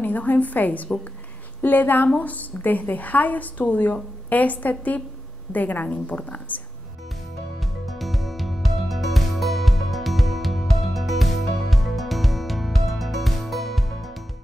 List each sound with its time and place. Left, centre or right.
0.0 s a woman's voice: left
7.6 s music: centre